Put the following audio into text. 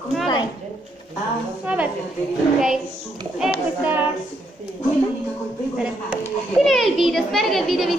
Vabbè. Vabbè, ok. E questa. Fine del video, spero che il video vi